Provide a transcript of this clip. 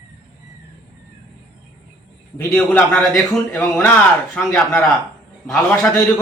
ভিডিওগুলো আপনারা দেখুন এবং ওনার সঙ্গে আপনারা ভালোবাসা তৈরি।